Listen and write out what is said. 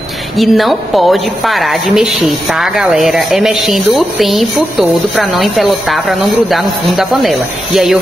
E não pode parar de mexer, tá, galera? É mexendo o tempo todo pra não empelotar, pra não grudar no fundo da panela. E aí eu